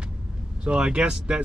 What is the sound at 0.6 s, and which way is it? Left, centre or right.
Speech, centre.